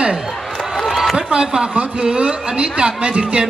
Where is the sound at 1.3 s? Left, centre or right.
Right.